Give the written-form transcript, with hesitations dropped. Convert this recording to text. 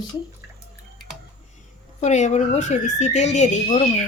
পরে আবার বসিয়ে দিচ্ছি, তেল দিয়ে দিই, গরম হয়ে।